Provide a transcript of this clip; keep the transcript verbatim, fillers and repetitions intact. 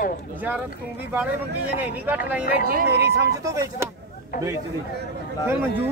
यार तू भी बाले मंगी ने भी घट लाई रे, जे मेरी समझ तो बेचदा। बेच दी। फिर मंजूर।